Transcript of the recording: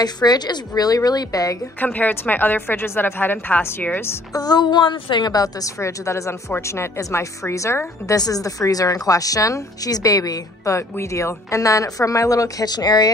My fridge is really, really big compared to my other fridges that I've had in past years. The one thing about this fridge that is unfortunate is my freezer. This is the freezer in question. She's baby, but we deal. And then from my little kitchen area,